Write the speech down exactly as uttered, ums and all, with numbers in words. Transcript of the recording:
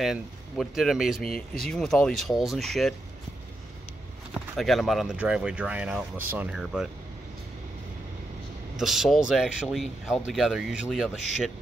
And what did amaze me is even with all these holes and shit, I got them out on the driveway drying out in the sun here, but the soles actually held together. Usually all the shit